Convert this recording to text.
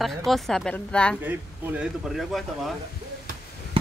Otras cosas, ¿verdad? Porque ahí boleadito para arriba cuesta más.